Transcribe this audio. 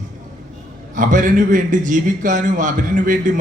അപരനു വേണ്ടി ജീവിക്കാനും അപരനു വേണ്ടി.